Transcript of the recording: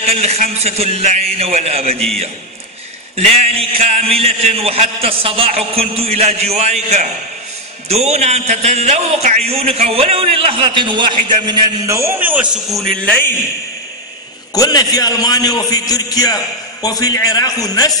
الخمسة اللعينة والأبدية، ليالي كاملة وحتى الصباح كنت إلى جوارك دون أن تتذوق عيونك ولو للحظة واحدة من النوم وسكون الليل. كنا في ألمانيا وفي تركيا وفي العراق.